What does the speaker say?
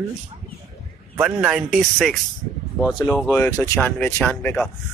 196, बहुत से लोगों को 196 96 का।